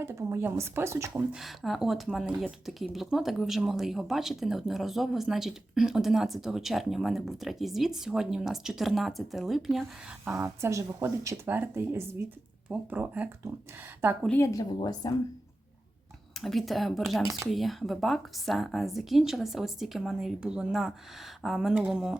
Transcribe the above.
По моєму списочку. От в мене є тут такий блокнотик, ви вже могли його бачити неодноразово. Значить, 11 червня в мене був третій звіт, сьогодні у нас 14 липня, це вже виходить четвертий звіт по проекту. Так, олія для волосся від Боржемської Бебак, все закінчилося. От стільки в мене було на минулому.